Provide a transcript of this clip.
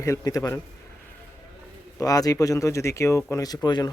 Help নিতে পারেন। তো আজ এই পর্যন্ত। যদি কেউ কোনো কিছু প্রয়োজন।